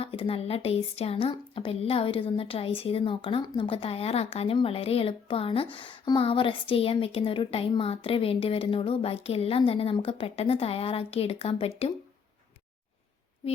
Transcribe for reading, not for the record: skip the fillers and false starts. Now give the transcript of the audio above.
ഇത് നല്ല ടേസ്റ്റാണ്. അപ്പോൾ എല്ലാവരും ഇതൊന്ന് ട്രൈ ചെയ്ത് നോക്കണം. നമുക്ക് തയ്യാറാക്കാനും വളരെ എളുപ്പമാണ്. മാവ് റെസ്റ്റ് ചെയ്യാൻ വെക്കുന്ന ഒരു ടൈം മാത്രമേ വേണ്ടി വരുന്നുള്ളൂ. ബാക്കിയെല്ലാം തന്നെ നമുക്ക് പെട്ടെന്ന് തയ്യാറാക്കി എടുക്കാൻ പറ്റും.